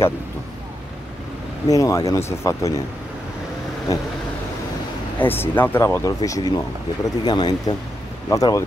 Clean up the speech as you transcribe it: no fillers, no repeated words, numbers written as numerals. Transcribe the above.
Caduto. Meno male che non si è fatto niente. Eh sì, l'altra volta lo fece di nuovo, che praticamente l'altra volta.